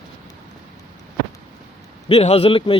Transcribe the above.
Bir hazırlık.